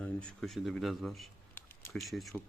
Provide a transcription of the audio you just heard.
Aynı şu köşede biraz var. Köşeye çok.